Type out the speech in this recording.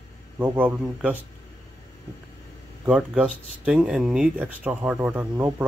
No problem. Got gust sting and need extra hot water, no problem.